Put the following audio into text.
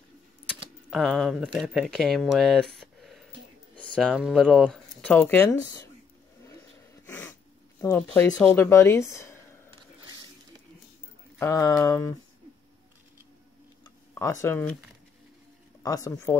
The Fatpack came with some little tokens, little placeholder buddies. Awesome, awesome foil.